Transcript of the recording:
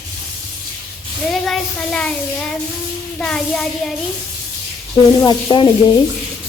Guys, അല്ല, എന്താ അരി അരി അരി. ഇവന് വട്ടാണ് ഗൈസ്.